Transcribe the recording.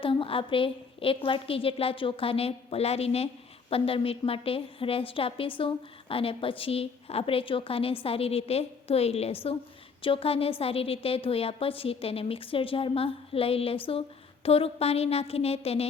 આપણે એક વાટકી જેટલા ચોખાને પલાળીને 15 મિનિટ માટે રેસ્ટ આપીશું અને પછી આપણે ચોખાને સારી રીતે ધોઈ લેશું. ચોખાને સારી રીતે ધોયા પછી તેને મિક્સર જારમાં લઈ લેશું. થોડુંક પાણી નાખીને તેને.